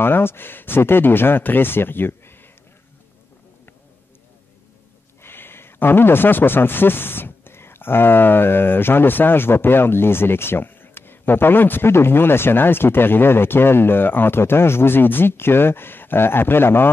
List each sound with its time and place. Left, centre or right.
0.0 s speech: left
5.2 s speech: left